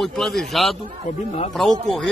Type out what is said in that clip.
Foi planejado para ocorrer.